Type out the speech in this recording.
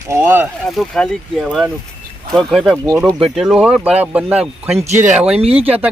ઓવે. આ તો ખાલી કહેવાનું, કોઈ કઈ ગોડો ભેટેલો હોય બરાબર ના ખંચી રહ્યા હોય એમ એ કહેતા.